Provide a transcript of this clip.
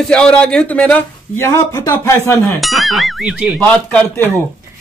से और आगे हो तो मेरा यहाँ फटा फैशन है। पीछे बात करते हो।